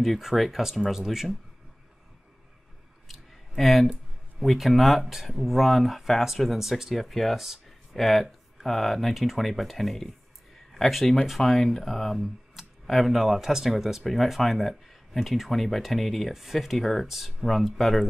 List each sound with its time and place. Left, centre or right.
0.0 s speech: centre
3.1 s a sound: centre
4.4 s speech: centre